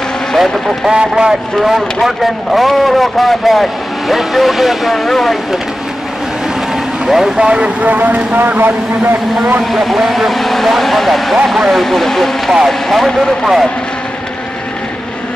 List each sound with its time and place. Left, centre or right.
0.4 s speech: centre
0.9 s speech: centre
1.6 s speech: centre
7.1 s speech: centre
7.4 s speech: right
9.7 s speech: centre